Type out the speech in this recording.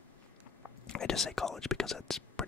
I just say college because that's pretty.